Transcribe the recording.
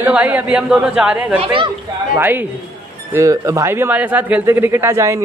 चलो भाई अभी हम दोनों जा रहे हैं घर पे। भाई भी हमारे साथ खेलते क्रिकेट, आज आए नहीं।